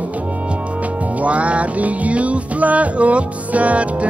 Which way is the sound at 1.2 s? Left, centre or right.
Right.